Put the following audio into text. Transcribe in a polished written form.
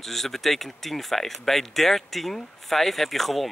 Dus dat betekent 10-5. Bij 13-5 heb je gewonnen.